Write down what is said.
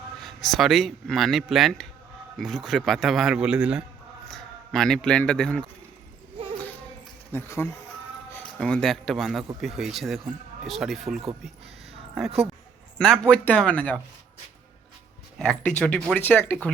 Sorry, money plant, ভুল করে পাতাবাহার বলে দিলাম। মানি প্ল্যান্টটা দেখুন, দেখুন এর মধ্যে একটা বাঁধাকপি হয়েছে, দেখুন, সরি ফুলকপি। আমি খুব না পড়তে হবে না, যাও। একটি চটি পড়েছে, একটি খুলে।